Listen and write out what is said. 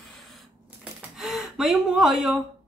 Ma io muoio.